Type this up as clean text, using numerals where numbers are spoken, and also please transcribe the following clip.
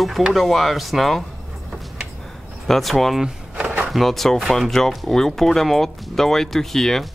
We'll pull the wires now. That's one not so fun job. We'll pull them all the way to here.